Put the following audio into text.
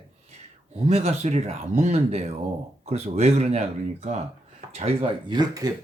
오메가3를 안 먹는데요. 그래서 왜 그러냐 그러니까 자기가 이렇게.